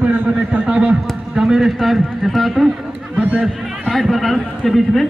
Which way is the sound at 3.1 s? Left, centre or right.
Right.